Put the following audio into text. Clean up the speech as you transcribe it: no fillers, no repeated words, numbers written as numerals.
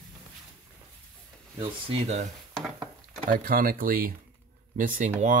You'll see the iconically missing